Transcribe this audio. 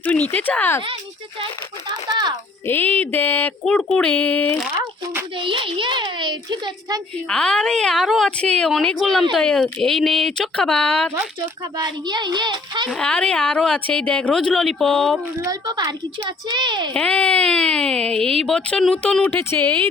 তুই নিতে চাস? হ্যাঁ, নিতে চাই তো, দাও দাও। এই দেখ কুড়কুড়ে। ওয়াও, কুরকুরে, ইয়ে ইয়ে, ঠিক আছে, thank you. আরে আরো আছে অনেক, বললাম তো। এই নে চোখ খাবার। বল চোখ খাবার, ইয়ে ইয়ে, thank. আরে আরো আছে, এই দেখ রোজ ললিপপ। ললিপপ, আর কিছু আছে? হ্যাঁ, এই বছর নতুন উঠেছে এই।